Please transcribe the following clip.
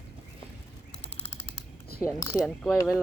เฉือนกล้วยไว้